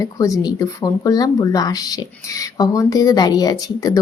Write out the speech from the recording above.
খোঁজ নেই। তো ফোন করলাম, বললো আসছে। কখন থেকে তো দাঁড়িয়ে আছি। তো।